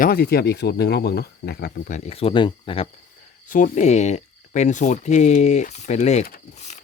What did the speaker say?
ดี๋ยวเราสิเทียบอีกสูตรหนึ่งลองเบิ่งเนาะนะครับเพื่อนๆอีกสูตรหนึ่งนะครับ สูตรนี่เป็นสูตรที่เป็นเลข